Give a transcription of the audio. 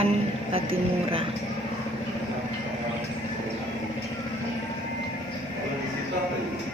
Pattimura.